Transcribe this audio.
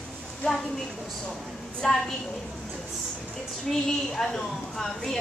Laging may puso. Laging, it's really, ano, real.